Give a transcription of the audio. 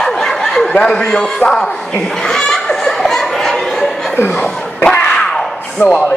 That'll be your sign. Pow! Snow all.